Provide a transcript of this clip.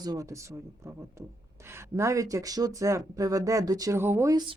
Свою правоту. Навіть якщо це приведе до чергової